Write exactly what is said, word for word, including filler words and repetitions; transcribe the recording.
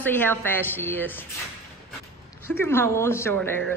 See how fast she is. Look at my little short hair.